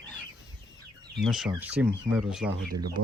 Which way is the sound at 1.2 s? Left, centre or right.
Centre.